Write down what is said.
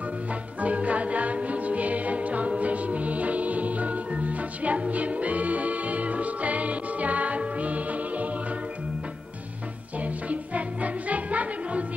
Cykadami dźwięczący świt, świadkiem był szczęścia chwil. Ciężkim sercem żegnamy Gruzję.